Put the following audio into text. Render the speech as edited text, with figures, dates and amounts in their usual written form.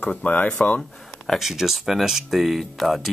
With my iPhone, I actually just finished the